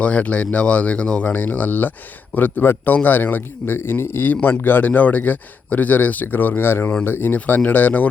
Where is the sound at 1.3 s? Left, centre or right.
Left.